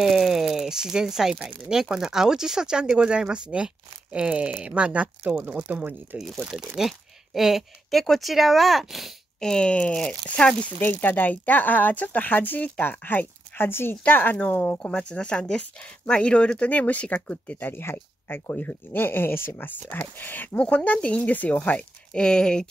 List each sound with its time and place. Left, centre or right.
0.0 s speech: centre; by 5.1 s right
5.2 s speech: right
6.8 s speech: centre
9.4 s speech: centre
10.8 s speech: left
15.0 s speech: left
17.6 s speech: left
19.6 s speech: left
20.5 s speech: left
21.3 s speech: left
22.1 s speech: centre